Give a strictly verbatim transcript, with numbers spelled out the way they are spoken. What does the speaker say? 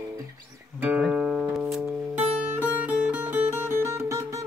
Play.